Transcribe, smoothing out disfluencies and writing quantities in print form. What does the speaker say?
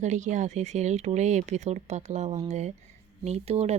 சிறகடிக்க ஆசை serial today episode பார்க்கலாம் வாங்க. நீத்துவோட.